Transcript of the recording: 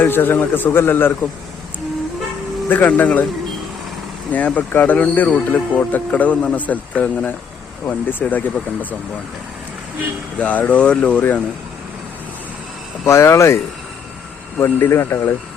വിശേഷങ്ങളൊക്കെ സുഖമല്ല എല്ലാവർക്കും? ഇത് കണ്ടങ്ങള്, ഞാൻ ഇപ്പൊ കടലുണ്ടി റൂട്ടിൽ കോട്ടക്കടവ് എന്ന് പറഞ്ഞ സ്ഥലത്ത് അങ്ങനെ വണ്ടി സൈഡാക്കിയപ്പോ കണ്ട സംഭവമുണ്ട്. ഇത് ആരുടെ ലോറിയാണ്. അപ്പൊ അയാളെ വണ്ടിയിൽ കണ്ടങ്ങള്.